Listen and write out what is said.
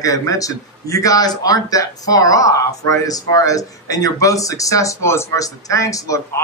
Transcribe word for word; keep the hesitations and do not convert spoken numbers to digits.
I mentioned, you guys aren't that far off, right, as far as, and you're both successful as far as the tanks look.